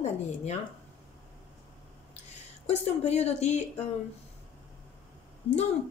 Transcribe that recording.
Linea, questo è un periodo di non